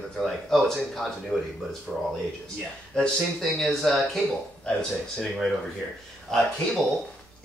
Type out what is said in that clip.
That they're like, oh, it's in continuity, but it's for all ages. Yeah. That same thing as Cable, I would say, sitting right over here. Cable.